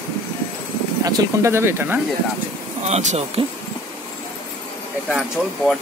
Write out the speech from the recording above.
আঁচল কোনটা যাবে, এটা না? আচ্ছা, ওকে। এটা আঁচল।